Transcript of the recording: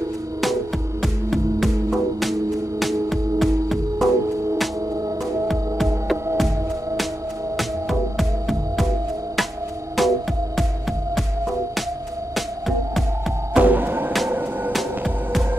(no speech)